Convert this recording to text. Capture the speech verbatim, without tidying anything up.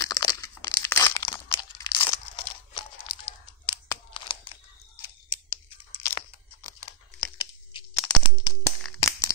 (no speech)